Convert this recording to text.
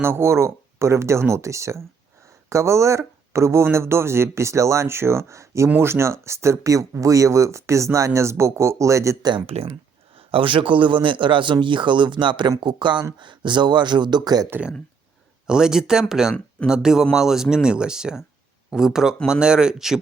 Нагору перевдягнутися. Кавалер прибув невдовзі після ланчу і мужньо стерпів вияви впізнання з боку леді Темплін. А вже коли вони разом їхали в напрямку Кан, зауважив до Кетрін: "Леді Темплін на диво мало змінилася. Ви про манери чи